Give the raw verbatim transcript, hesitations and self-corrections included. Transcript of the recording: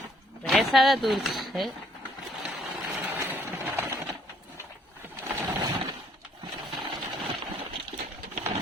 பேசாத தூர்ச்சி.